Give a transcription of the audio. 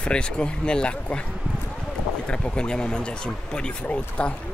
Fresco nell'acqua e tra poco andiamo a mangiarci un po' di frutta.